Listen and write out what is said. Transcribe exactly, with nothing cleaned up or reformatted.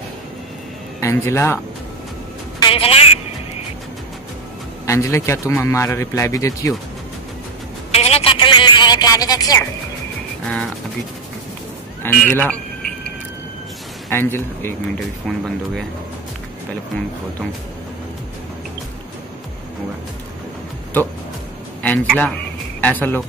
Angela, Angela, Angela क्या तुम हमारा रिप्लाई भी देती हो? एंजेला क्या तुम हमारा रिप्लाई भी देती हो? आ, अभी एंजेला, एंजेला एक मिनट, अभी फ़ोन बंद हो गया है, पहले फ़ोन खोलता हूँ। होगा तो एंजेला ऐसा लोग।